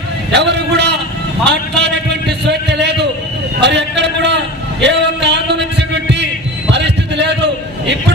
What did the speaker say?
ఎవరు కూడా మాట్లాడేటువంటి స్వేచ్ఛ లేదు. మరి ఎక్కడ కూడా ఏ ఒక్క ఆందోళన చేసేటువంటి పరిస్థితి లేదు. ఇప్పుడు.